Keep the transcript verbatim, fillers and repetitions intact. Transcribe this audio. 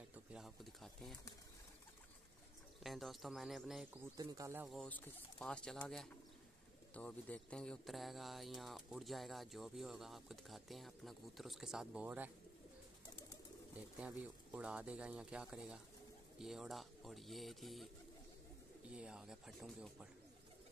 तो फिर आपको दिखाते हैं। नहीं दोस्तों, मैंने अपने एक कबूतर निकाला, वो उसके पास चला गया। तो अभी देखते हैं कि उतरेगा या उड़ जाएगा, जो भी होगा आपको दिखाते हैं। अपना कबूतर उसके साथ बोर्ड है, देखते हैं अभी उड़ा देगा या क्या करेगा। ये उड़ा और ये जी ये आ गया फट्टों के ऊपर।